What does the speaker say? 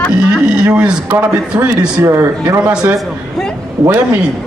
You is gonna be 3 this year. You know what I say? What you mean?